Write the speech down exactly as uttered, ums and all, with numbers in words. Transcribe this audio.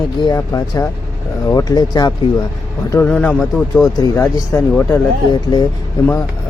ગયા પાછા હોટલે ચા પીવા. હોટલનું નામ હતું ચૌધરી, રાજસ્થાની હોટલ હતી એટલે એમાં.